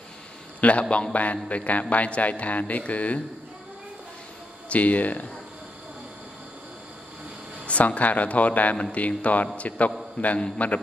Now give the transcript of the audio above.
លះបង់បានដោយការបែងចែកថានេះគឺជាសង្ខារធម៌ដែលមិនទៀងទាត់ជាទុក្ខនិងមិន។